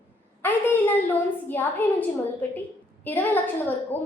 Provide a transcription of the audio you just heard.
అయితే ఇలా లోన్స్ 50 నుంచి మొదలుపెట్టి 20 లక్షల వరకు.